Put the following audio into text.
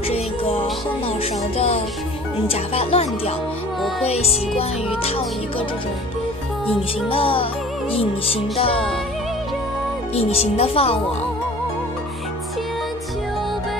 这个后脑勺的假发乱掉，我会习惯于套一个这种隐形的发网。